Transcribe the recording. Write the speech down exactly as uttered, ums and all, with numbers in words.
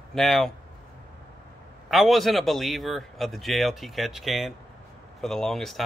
Now, I wasn't a believer of the J L T catch can for the longest time.